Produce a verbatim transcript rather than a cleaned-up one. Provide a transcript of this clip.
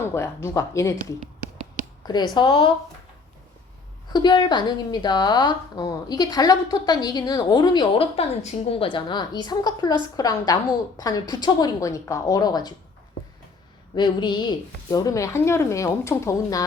거야. 누가? 얘네들이. 그래서 흡열 반응입니다. 어, 이게 달라붙었다는 얘기는 얼음이 얼었다는 증거인 거잖아. 이 삼각 플라스크랑 나무판을 붙여버린 거니까 얼어가지고. 왜 우리 여름에 한여름에 엄청 더운 날.